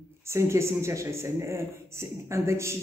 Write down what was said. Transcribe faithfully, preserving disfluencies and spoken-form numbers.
Сен кесиң жашайсың. Анда киши.